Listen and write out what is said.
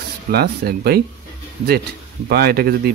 Plus 1 by Z. বা এটাকে যদি